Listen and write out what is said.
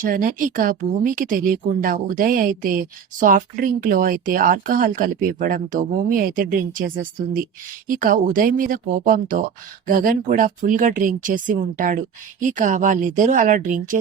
Channel. ఇక భూమికి తెలియకుండా ఉదయ్ అయితే సాఫ్ట్ డ్రింక్లో అయితే ఆల్కహాల్ కలిపి ఇవ్వడంతో భూమి అయితే డ్రింక్ చేసేస్తుంది. ఇక ఉదయ్ మీద కోపంతో గగన్ కూడా ఫుల్గా డ్రింక్ చేసి ఉంటాడు. ఇక వాళ్ళిద్దరూ అలా డ్రింక్.